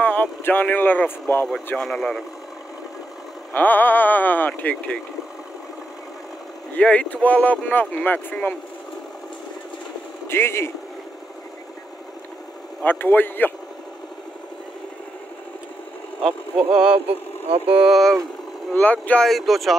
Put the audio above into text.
अब जाने ला रफ बाबा, जाने ला रफ। हाँ हाँ हाँ हाँ हाँ, ठीक ठीक ठीक, यही तो वाला अपना मैक्सिमम। जी जी, अठवैया। अब लग जाए दो चार।